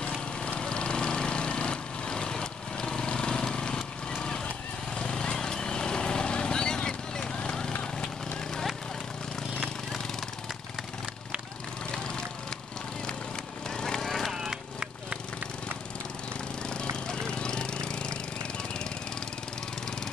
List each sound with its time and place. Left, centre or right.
0.5 s lawn mower: left
4.9 s vehicle: left
13.7 s vehicle: centre
14.0 s vehicle: centre
14.3 s a sound: centre
17.1 s a sound: left